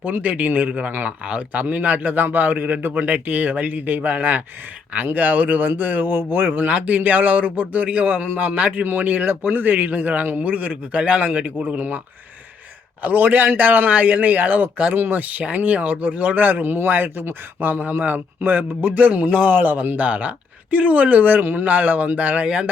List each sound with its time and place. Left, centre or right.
0.0 s a man's voice: right
6.7 s a man's voice: right
13.0 s a man's voice: right